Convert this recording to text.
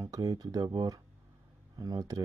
On crée tout d'abord notre.